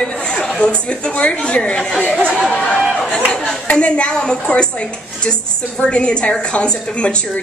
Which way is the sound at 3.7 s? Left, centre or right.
Left.